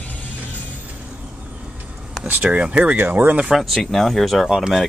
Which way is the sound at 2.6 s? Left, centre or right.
Right.